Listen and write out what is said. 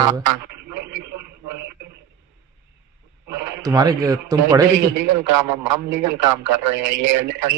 हुए। तुम पढ़े लिखे? लीगल काम, हम लीगल काम कर रहे हैं। ये।